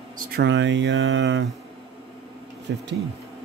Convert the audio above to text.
Let's try 15.